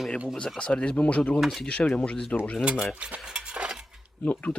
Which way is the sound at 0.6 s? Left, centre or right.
Left.